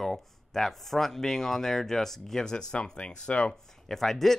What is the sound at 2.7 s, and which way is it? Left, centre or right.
Speech, left.